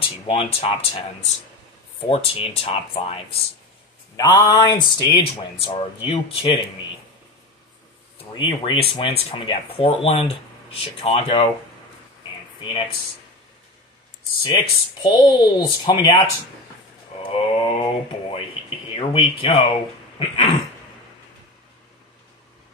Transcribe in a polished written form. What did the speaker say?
21 top 10s, 14 top 5s, 9 stage wins. Are you kidding me? 3 race wins coming at Portland, Chicago, and Phoenix. 6 poles coming at... Oh boy, here we go.